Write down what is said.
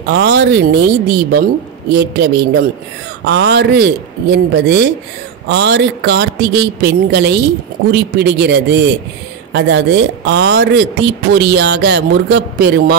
6 நெய் தீபம் ஏற்ற வேண்டும். 6 என்பது 6 கார்த்திகை பெண்களை குறிப்பிடுகிறது. அதாவது 6 தீப்பொறியாக முருகப்பெருமான்.